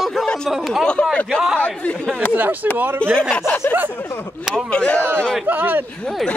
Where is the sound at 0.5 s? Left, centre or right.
Centre.